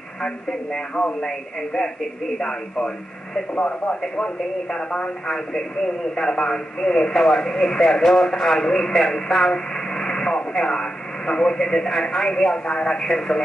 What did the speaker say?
And send me homemade inverted V dipole. It's for both 20 meter band and 15 meter band, beaming toward eastern north and western south of Iraq, which is an ideal direction to.